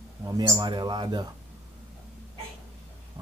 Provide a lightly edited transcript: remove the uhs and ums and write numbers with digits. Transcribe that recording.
Uma meia amarelada.